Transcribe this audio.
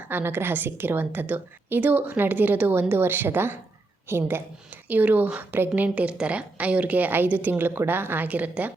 ಅನುಗ್ರಹ ಸಿಕ್ಕಿರುವಂಥದ್ದು. ಇದು ನಡೆದಿರೋದು ಒಂದು ವರ್ಷದ ಹಿಂದೆ. ಇವರು ಪ್ರೆಗ್ನೆಂಟ್ ಇರ್ತಾರೆ. ಇವ್ರಿಗೆ 5 ತಿಂಗಳು ಕೂಡ ಆಗಿರುತ್ತೆ.